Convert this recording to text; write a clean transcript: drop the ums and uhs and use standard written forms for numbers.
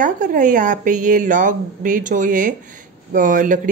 क्या कर रहा है यहाँ पे? ये लॉग में जो ये लकड़ी।